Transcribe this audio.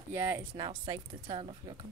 Yeah, it's now safe to turn off your computer.